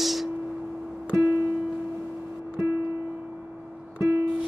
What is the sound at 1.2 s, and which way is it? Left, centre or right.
Music, centre.